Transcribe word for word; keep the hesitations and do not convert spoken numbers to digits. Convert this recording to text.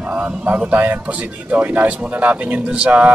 Uh, bago tayo nag-proceed dito, inayos muna natin yun dun sa